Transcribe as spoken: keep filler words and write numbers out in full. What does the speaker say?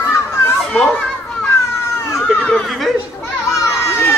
Smok? Taki prawdziwy?